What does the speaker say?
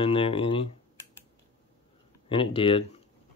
In there any, and it did.